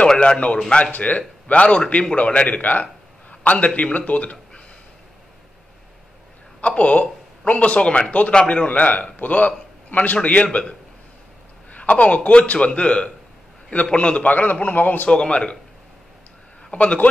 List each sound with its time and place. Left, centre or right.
0.2 s a man's voice: left
6.6 s a man's voice: left
11.7 s a man's voice: left
14.3 s a man's voice: left
15.0 s speech: left
16.7 s speech: left